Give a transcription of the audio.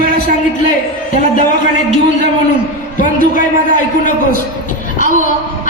वेळा सांगितलंय त्याला दवाखान्यात घेऊन जा म्हणून, पण तू काय माझं ऐकू नकोस. अहो.